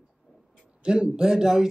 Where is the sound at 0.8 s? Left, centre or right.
Centre.